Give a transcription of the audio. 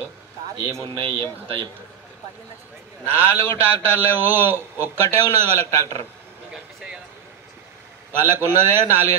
ఏమున్నాయి ఏం కథ చెప్తారు. 4 ట్రాక్టర్లు లేవు, ఒక్కటే ఉన్నది వాళ్ళకి ట్రాక్టర్. వాళ్ళకు ఉన్నదే 4.